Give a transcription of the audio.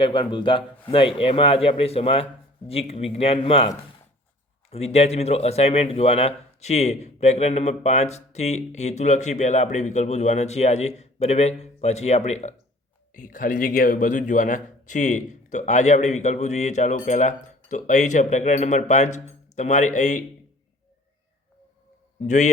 કરવાનું ભૂલતા નહીં. એમાં આજે આપણે સામાજિક વિજ્ઞાનમાં, વિદ્યાર્થી મિત્રો, અસાઇનમેન્ટ જોવાના છીએ. પ્રકરણ નંબર 5થી હેતુલક્ષી પહેલાં આપણે વિકલ્પો જોવાના છીએ આજે, બરાબર? પછી આપણે ખાલી જગ્યા બધું જ જોવાના છીએ. તો આજે આપણે વિકલ્પો જોઈએ. ચાલો, પહેલાં તો અહીં છે પ્રકરણ નંબર 5. તમારે અહીં જોઈએ.